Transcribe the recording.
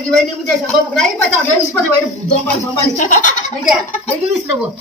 Bai ni mujai sa bo nai pa ta ni pa bai dong pa dong pa. Nige, nige mis bo.